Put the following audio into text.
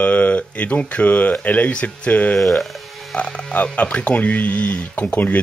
Et donc, elle a eu cette... Après qu'on lui ait